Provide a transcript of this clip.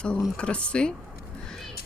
Салон краси.